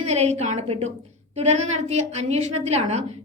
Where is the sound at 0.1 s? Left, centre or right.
Right.